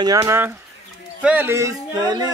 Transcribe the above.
Mañana. Feliz, feliz.